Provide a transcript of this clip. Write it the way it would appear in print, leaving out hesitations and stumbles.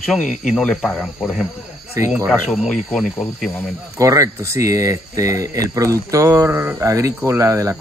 Y no le pagan, por ejemplo. Sí, hubo un caso muy icónico últimamente. Correcto, sí. El productor agrícola de la